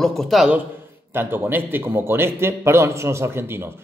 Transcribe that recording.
Los costados, tanto con este como con este, perdón, son los argentinos.